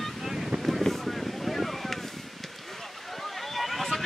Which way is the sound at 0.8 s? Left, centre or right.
Centre.